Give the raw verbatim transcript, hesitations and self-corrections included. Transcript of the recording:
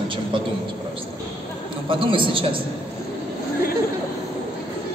Чем подумать просто. Ну, подумай сейчас.